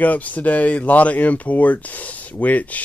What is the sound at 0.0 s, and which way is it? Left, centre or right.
Speech, left.